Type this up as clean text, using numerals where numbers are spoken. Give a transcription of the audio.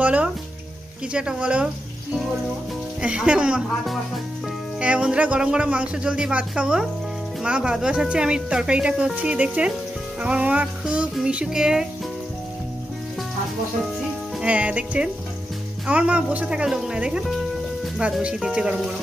বলো কিছু একটা বলো। কি বলবো? হ্যাঁ বন্ধুরা, গরম গরম মাংস জল দিয়ে ভাত খাবো। মা ভাত বসাচ্ছে, আমি তরকারিটা করছি। দেখছেন আমার মা খুব মিশুকে ভাত বসাচ্ছি। হ্যাঁ দেখছেন আমার মা বসে থাকার লোক নয়, দেখেন ভাত বসিয়ে দিচ্ছে গরম গরম।